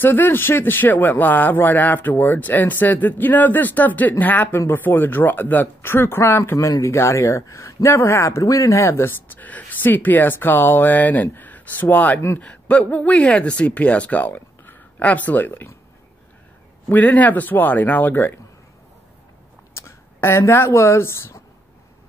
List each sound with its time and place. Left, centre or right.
0.0 s speech: left
6.6 s speech: left
9.3 s speech: left
16.9 s speech: left
19.7 s speech: left